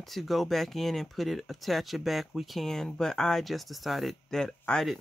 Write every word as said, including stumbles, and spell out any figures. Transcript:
To go back in and put it, attach it back, we can, but I just decided that I didn't.